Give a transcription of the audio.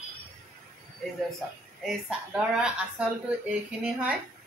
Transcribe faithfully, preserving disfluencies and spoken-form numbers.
এইযোৰ চাওক, এই চাদৰৰ আচলটো এইখিনি হয়।